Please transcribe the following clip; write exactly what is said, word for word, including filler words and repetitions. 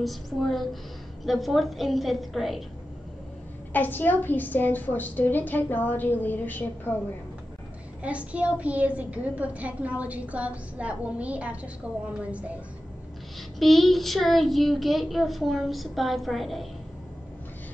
For the fourth and fifth grade. S T L P stands for Student Technology Leadership Program. S T L P is a group of technology clubs that will meet after school on Wednesdays. Be sure you get your forms by Friday.